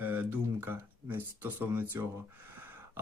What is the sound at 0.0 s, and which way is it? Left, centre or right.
Speech, right.